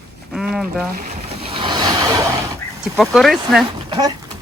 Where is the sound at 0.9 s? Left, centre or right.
Centre.